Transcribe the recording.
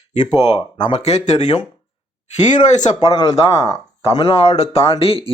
இப்போது நமக்கே தெரியும், ஹீரோயிச படங்கள் தான் தமிழ்நாடு தாண்டி.